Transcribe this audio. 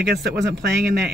I guess that wasn't playing in that